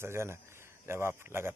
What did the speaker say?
जो है ना, जब आप लगातार।